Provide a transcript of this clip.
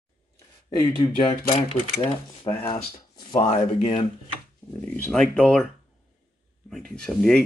Hey YouTube, Jack's back with that Fast Five again. We're going to use an Ike dollar, 1978.